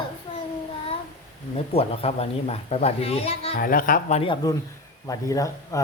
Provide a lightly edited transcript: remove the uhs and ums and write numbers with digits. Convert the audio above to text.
ฟังครับ ไม่ปวดแล้วครับ วันนี้มาไปบัดดีๆหายแล้วครับ วันนี้อับดุลหวัดดีแล้ว